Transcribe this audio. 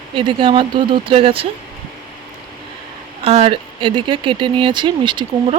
এদিকে আমার দুধ উতরে গেছে। আর এদিকে কেটে নিয়েছি মিষ্টি কুমড়ো।